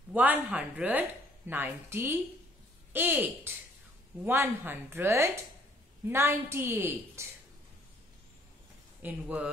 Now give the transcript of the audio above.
198. 198. In